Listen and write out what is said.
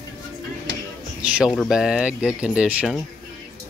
Shoulder bag, good condition.